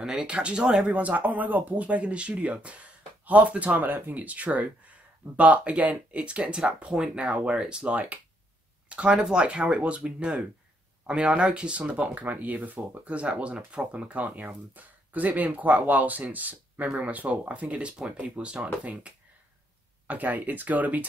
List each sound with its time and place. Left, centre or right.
0.0 s speech: centre
20.1 s speech: right